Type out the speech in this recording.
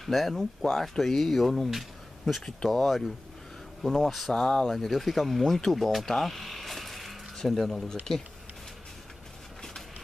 Né? Num quarto aí, ou no escritório, ou numa sala, entendeu? Fica muito bom, tá? Acendendo a luz aqui.